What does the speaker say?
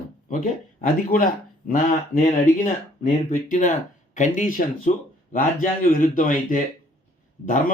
Okay, అది కూడా నేను పెట్టిన కండిషన్స్ రాజ్యాంగ విరుద్ధమైతే, ధర్మ.